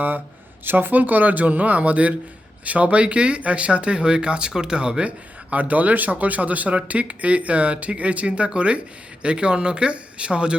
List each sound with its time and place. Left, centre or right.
0.6 s speech: right